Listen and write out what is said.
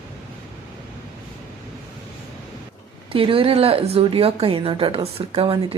തിരൂരുള്ള സുഡിയോ ഒക്കെ ആയിരുന്നു കേട്ടോ ഡ്രസ്സ് എടുക്കാൻ വന്നിട്ട്.